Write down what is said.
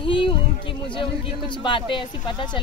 ही हूँ कि मुझे उनकी कुछ बातें ऐसी पता चली।